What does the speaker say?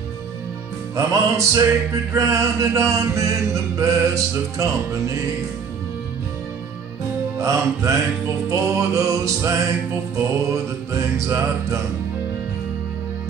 I'm on sacred ground and I'm in the best of company. I'm thankful for those, thankful for the things I've done.